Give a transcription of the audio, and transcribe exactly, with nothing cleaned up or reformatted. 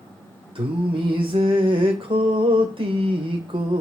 তুমি যে ক্ষতি।